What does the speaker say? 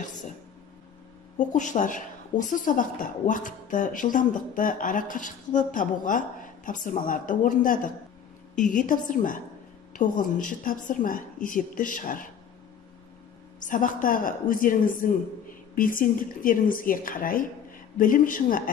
Жақсы. Оқушылар, осы сабақта уақытты, жылдамдықты, ара қашықтықты табуға тапсырмаларды орындадық. Үйге тапсырма, 9-шы тапсырма, есепті шығар. Сабақтағы өздеріңіздің белсенділіктеріңізге қарай білім шыңы.